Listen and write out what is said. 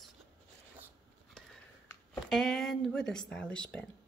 And with a stylish pen.